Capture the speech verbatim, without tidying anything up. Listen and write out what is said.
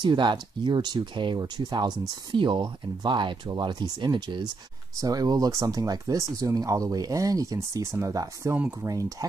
You that year two K or two thousands feel and vibe to a lot of these images. So it will look something like this, zooming all the way in. You can see some of that film grain texture.